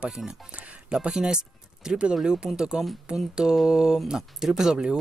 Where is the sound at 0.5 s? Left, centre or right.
Right.